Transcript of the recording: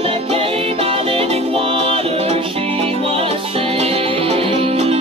Led by living water, she was saved.